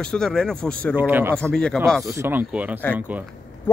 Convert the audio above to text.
Questo terreno fossero la famiglia Cabassi. No, sono ancora, ecco. Ancora.